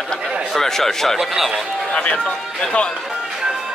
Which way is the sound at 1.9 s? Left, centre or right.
Left.